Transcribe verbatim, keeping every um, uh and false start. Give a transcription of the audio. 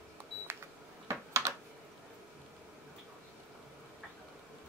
(no speech)